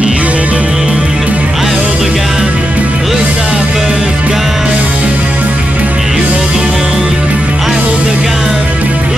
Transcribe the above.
You hold the wound, I hold the gun, Lucifer's gun. You hold the wound, I hold the gun.